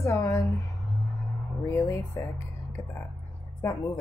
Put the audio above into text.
On really thick. Look at that. It's not moving.